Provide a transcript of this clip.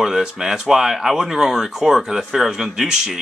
This, man. That's why I wasn't going to record, because I figured I was going to do shit.